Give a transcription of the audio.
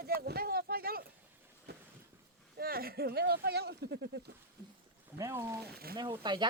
Kuv npe hu Faj Yeeb. Npe hu Faj Yeeb. Kuv npe hu Tais Yeeb.